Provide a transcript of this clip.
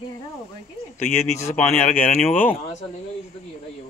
गहरा होगा क्या? तो ये नीचे से पानी आ रहा, गहरा नहीं होगा वो? यहाँ से लेकर नीचे तक गहरा ही है।